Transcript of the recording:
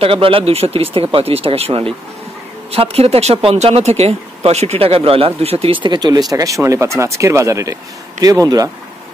টাকা ব্রয়লার, 230 থেকে 35 টাকা সোনালী। সাতক্ষীরাতে 155 থেকে 65 টাকা ব্রয়লার, 230 থেকে 40 টাকা সোনালী পাচ্ছেন আজকের বাজারে। প্রিয় বন্ধুরা,